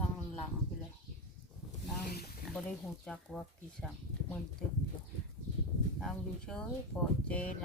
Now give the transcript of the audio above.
ทางหลังไปเลย นางบ่ได้ฮู้จักว่าพี่สั่งมึนตึบอยู่ นางอยู่เฉยพอเจ